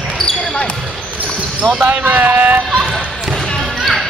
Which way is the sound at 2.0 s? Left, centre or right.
Right.